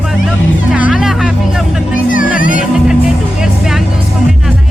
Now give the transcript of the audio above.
చాలా హ్యాపీగా ఉందండి. ఎందుకంటే 2 ఇయర్స్ బ్యాక్ చూసుకుంటే నా లైఫ్.